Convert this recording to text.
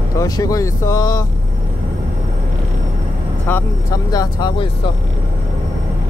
더 쉬고 있어. 잠자, 자고 있어.